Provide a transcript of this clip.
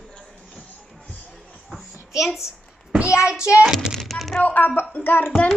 Więc wbijajcie na Grow a Garden.